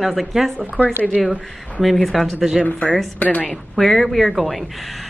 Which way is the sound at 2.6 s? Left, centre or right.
Left.